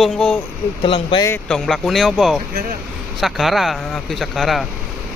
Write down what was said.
Engko deleng bae dong mlakune apa? Sagara. Sagara, aku Sagara.